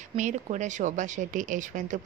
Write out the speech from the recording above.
మీరు కూడా శోభా శెట్టి, యశ్వంత్.